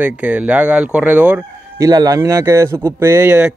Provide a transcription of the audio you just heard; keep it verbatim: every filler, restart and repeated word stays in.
De que le haga el corredor y la lámina que desocupé ella.